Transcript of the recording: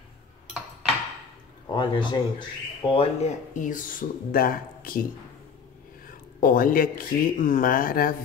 Olha, gente, olha isso daqui. Olha que maravilha.